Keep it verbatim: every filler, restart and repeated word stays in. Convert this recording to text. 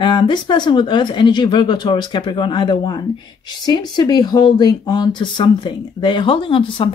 Um, this person with Earth energy, Virgo, Taurus, Capricorn, either one, seems to be holding on to something. They're holding on to something.